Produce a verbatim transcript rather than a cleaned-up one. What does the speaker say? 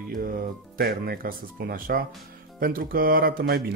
uh, terne, ca să spun așa, pentru că arată mai bine.